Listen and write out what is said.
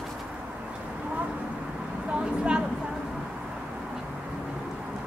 Sounds.